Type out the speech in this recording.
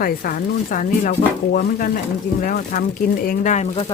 ส่สารนู่นสารนี่เราก็กลัวเหมือนกันแหละจริงๆแล้วทำกินเองได้มันก็